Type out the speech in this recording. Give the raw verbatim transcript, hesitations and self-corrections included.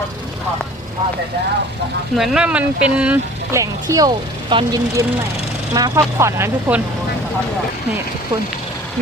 เหมือนว่ามันเป็นแหล่งเที่ยวตอนเย็นๆหน่อยมาพักผ่อนนะทุกคน นี่ทุกคน